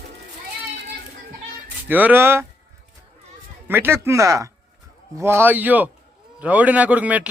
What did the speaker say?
ఎవరు మెట్లు ఎక్కుతుందా? వాయ్యో రౌడీ నా కొడుకు మెట్లు.